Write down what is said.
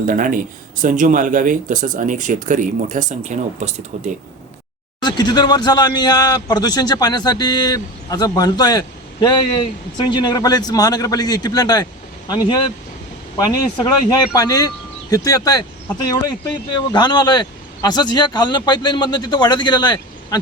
दणाणे, संजू मालगावे तसंच अनेक शेतकरी मोठ्या संख्येनं उपस्थित होते. कितीतरी वर्ष झालं आम्ही ह्या प्रदूषणच्या पाण्यासाठी आज भांडतो आहे. हे इचलकरंजी नगरपालिका, महानगरपालिका ET plant आहे आणि हे पाणी सगळं हे पाणी इथं येत आहे. आता एवढं इथं इथं घाण आलं आहे. असंच हे खालनं पाईपलाईनमधनं तिथं वाढत गेलेलं आहे आणि.